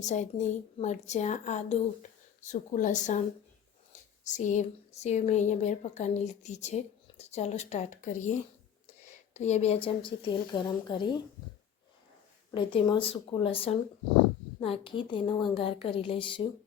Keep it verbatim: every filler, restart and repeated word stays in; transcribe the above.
સાઈઝની મરચાં, આદુ, સૂકું લસણ, સેવ. સેવ મેં અહીંયા બે પ્રકારની લીધી છે. તો ચાલો સ્ટાર્ટ કરીએ. તો અહીંયા બે ચમચી તેલ ગરમ કરી આપણે તેમાં સૂકું લસણ નાખી તેનો વઘાર કરી લઈશું.